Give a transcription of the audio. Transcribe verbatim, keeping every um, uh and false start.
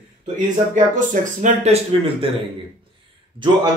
तो इन सब के आपको सेक्शनल टेस्ट भी मिलते रहेंगे। जो।